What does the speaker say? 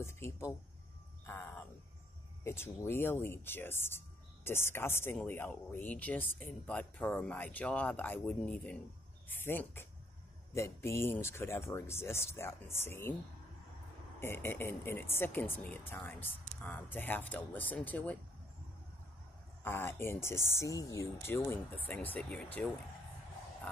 With people. It's really just disgustingly outrageous, and but per my job, I wouldn't even think that beings could ever exist that insane. And it sickens me at times to have to listen to it and to see you doing the things that you're doing.